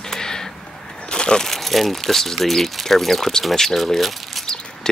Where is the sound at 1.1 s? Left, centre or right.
Left.